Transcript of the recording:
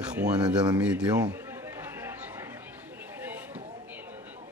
اخوان هذا medium.